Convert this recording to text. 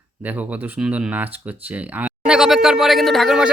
দেখো কত সুন্দর নাচ করছে। অনেক অপেক্ষার পরে কিন্তু ঠাকুর মশাই।